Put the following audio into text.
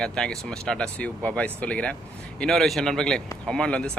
Thank you so much, tata, see you, bye சொல்லிக்கிறேன். இன்னொரு விஷயம் நண்பர்களே, ஒமானில் வந்து.